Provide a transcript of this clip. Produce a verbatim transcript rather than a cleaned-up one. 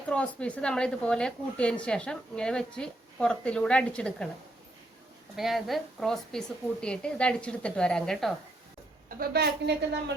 Cross piece നമ്മൾ ഇതുപോലെ കൂട്ടിയതിന് ശേഷം ഇങ്ങനെ വെച്ച് പുറത്തിലൂടെ അടിച്ചെടുക്കണം. അപ്പോൾ ഞാനിത് ക്രോസ് പീസ് കൂട്ടിയിട്ട് ഇത് അടിച്ചെടുത്തിട്ട് വരാം കേട്ടോ. അപ്പോൾ ബാക്കിനൊക്കെ നമ്മൾ.